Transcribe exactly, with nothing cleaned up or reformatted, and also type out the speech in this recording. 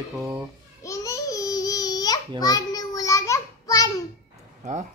देखो। Ini ये ये हाँ।